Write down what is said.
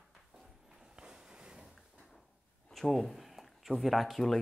Deixa eu virar aqui o